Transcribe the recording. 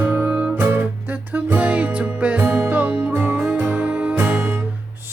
แต่เธอไม่จำเป็นต้องรู้